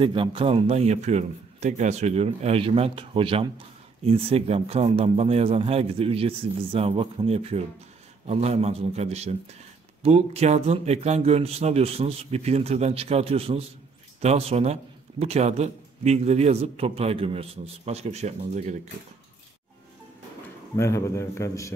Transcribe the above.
Instagram kanalından yapıyorum. Tekrar söylüyorum. Ercüment Hocam Instagram kanalından bana yazan herkese ücretsiz yıldızname bakımını yapıyorum. Allah'a emanet olun kardeşlerim. Bu kağıdın ekran görüntüsünü alıyorsunuz. Bir printer'dan çıkartıyorsunuz. Daha sonra bu kağıdı bilgileri yazıp toprağa gömüyorsunuz. Başka bir şey yapmanıza gerek yok. Merhaba değerli kardeşlerim.